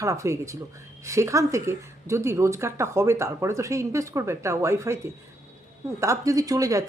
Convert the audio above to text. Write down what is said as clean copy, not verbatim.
খারাপ হয়ে গেছিলো। সেখান থেকে যদি রোজগারটা হবে তারপরে তো সে ইনভেস্ট করবে একটা ওয়াইফাইতে। তার যদি চলে যায়।